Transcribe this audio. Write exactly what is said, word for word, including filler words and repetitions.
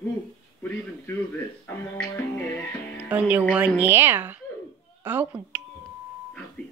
Who would even do this? I'm the one, yeah. On the one, yeah. Oh. Not the